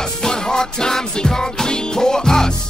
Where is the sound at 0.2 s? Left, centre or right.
Left.